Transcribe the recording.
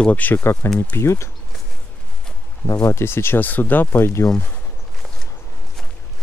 Вообще, как они пьют. Давайте сейчас сюда пойдем.